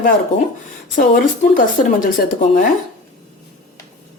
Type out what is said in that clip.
இருக்கும். ஸோ ஒரு ஸ்பூன் கஸ்தூரி மஞ்சள் சேர்த்துக்கோங்க.